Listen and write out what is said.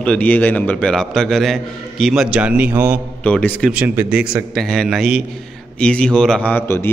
तो दिए गए नंबर पर राब्ता करें। कीमत जाननी हो तो डिस्क्रिप्शन पे देख सकते हैं, नहीं ईजी हो रहा तो दिए।